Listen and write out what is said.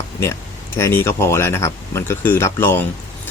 เนี่ยแค่นี้ก็พอแล้วนะครับ มันก็คือรับรอง